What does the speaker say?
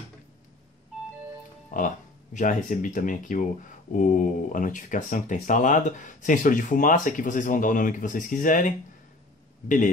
Olha lá, já recebi também aqui a notificação que está instalado. Sensor de fumaça, aqui vocês vão dar o nome que vocês quiserem. Beleza.